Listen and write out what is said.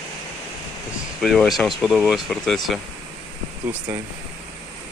Сподіваюся, вам сподобалась фортеця Тустань.